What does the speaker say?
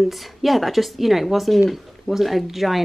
yeah, that just, you know, it wasn't a giant